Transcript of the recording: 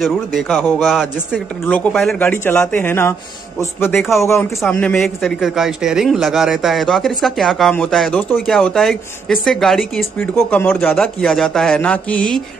जरूर देखा होगा, जिससे लोको पायलट गाड़ी चलाते हैं ना, उस पर देखा होगा उनके सामने में एक तरीके का स्टीयरिंग लगा रहता है। तो आखिर इसका क्या काम होता है दोस्तों? क्या होता है, इससे गाड़ी की स्पीड को कम और ज्यादा किया जाता है, ना कि।